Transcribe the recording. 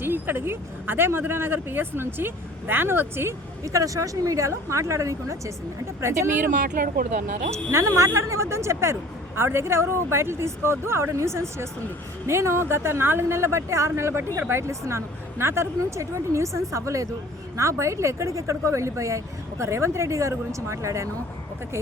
ఇక్కడికి అదే మధురానగర్ పిఎస్ నుంచి వ్యాన్ వచ్చి ఇక్కడ సోషల్ మీడియాలో మాట్లాడనీయకుండా చేసింది. అంటే ప్రజలు మీరు మాట్లాడకూడదు అన్నారా? నన్ను మాట్లాడనివ్వద్దని చెప్పారు. ఆవిడ దగ్గర ఎవరు బయటలు తీసుకోవద్దు, ఆవిడ న్యూసెన్స్ చేస్తుంది. నేను గత 4 నెలల బట్టి 6 నెలల బట్టి ఇక్కడ బయటలు ఇస్తున్నాను. నా తరపు నుంచి ఎటువంటి న్యూసెన్స్ అవ్వలేదు. నా బయటలు ఎక్కడికెక్కడికో వెళ్ళిపోయాయి. ఒక రేవంత్ రెడ్డి గారి గురించి మాట్లాడాను, ఒక